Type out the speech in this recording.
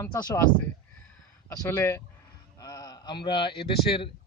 চাষও আছে। আসলে আমরা এদেশের।